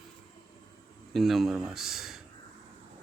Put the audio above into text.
3 নম্বর মাছ।